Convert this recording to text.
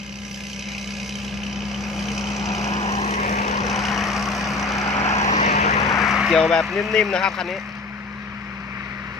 เกี่ยวแบบนิ่มๆนะครับคันนี้